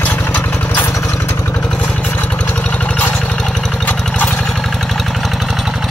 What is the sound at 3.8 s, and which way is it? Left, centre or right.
Lawn mower, left.